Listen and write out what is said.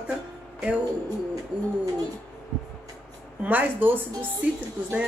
é o mais doce dos cítricos, né?